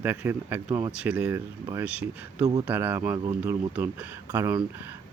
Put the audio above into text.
দেখেন একদম আমার ছেলের বয়সী, তবুও তারা আমার বন্ধুর মতন, কারণ।